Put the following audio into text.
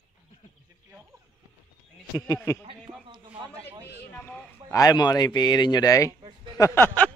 Ay, mo na yung PE ninyo day.